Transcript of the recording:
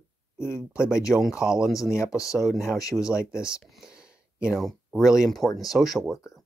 played by Joan Collins in the episode, and how she was like this, you know, really important social worker.